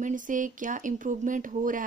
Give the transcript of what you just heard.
से क्या इम्प्रूवमेंट हो रहा।